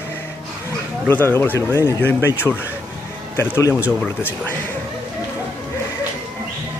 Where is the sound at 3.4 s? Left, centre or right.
Left.